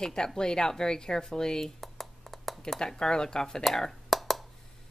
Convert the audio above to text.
Take that blade out very carefully. Get that garlic off of there.